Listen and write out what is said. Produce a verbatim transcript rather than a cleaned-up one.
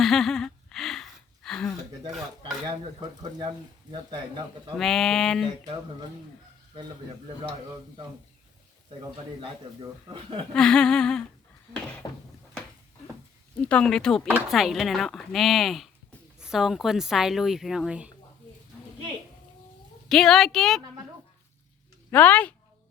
แต่ก็จังว่าไก่ย่างยอดคนคนยำยอดแต่งเนาะก็ต้อง แม่น แต่งเติมให้มันเป็นระเบียบเรียบร้อยเออมันต้องใส่ความประณีตหลายเติบอยู่ ต้องได้ถูบอิฐใส่เลยนะเนาะแน่สองคนสายลุยพี่น้องเอ้ยกิ๊กเอ้ยกิ๊กเลย